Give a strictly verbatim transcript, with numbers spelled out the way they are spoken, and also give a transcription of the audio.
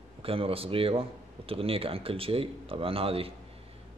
وكاميرا صغيرة وتغنيك عن كل شيء. طبعا هذه.